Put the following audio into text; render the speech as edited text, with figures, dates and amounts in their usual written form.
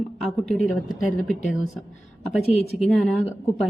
ആ കുട്ടിയുടെ 28 പിറ്റേ ദിവസം. അപ്പോൾ ചേച്ചിക്ക് ഞാൻ ആ കുപ്പായം.